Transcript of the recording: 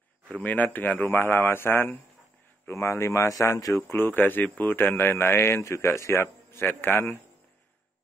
Berminat dengan rumah lawasan, rumah limasan, joglo, gazebo, dan lain-lain juga siap setkan.